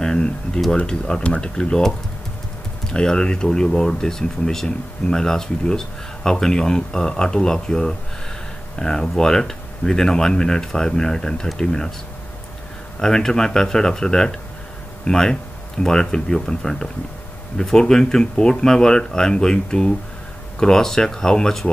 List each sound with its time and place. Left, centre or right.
0.0 s a sound: centre
0.7 s speech: centre
13.0 s speech: centre